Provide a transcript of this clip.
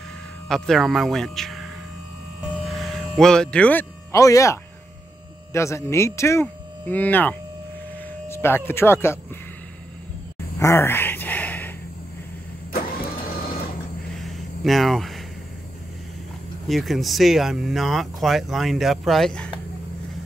up there on my winch. Will it do it? Oh yeah. Does it need to? No. Let's back the truck up. All right. Now, you can see I'm not quite lined up right.